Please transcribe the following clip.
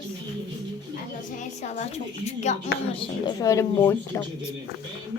Arkadaşlar inşallah çok küçük yapmamışımdır. Şöyle bir boyut yaptım.